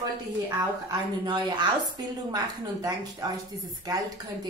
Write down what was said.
Wollt ihr hier auch eine neue Ausbildung machen und denkt euch, dieses Geld könnt ihr